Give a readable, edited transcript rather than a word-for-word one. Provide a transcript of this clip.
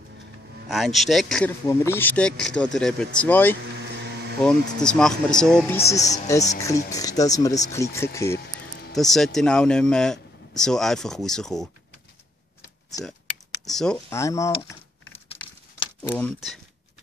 Ein Stecker, wo man einsteckt, oder eben zwei. Und das macht man so, bis es klickt, dass man es Klicken hört. Das sollte dann auch nicht mehr so einfach rauskommen. So einmal und